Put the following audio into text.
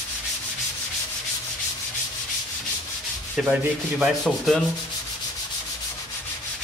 Você vai ver que ele vai soltando.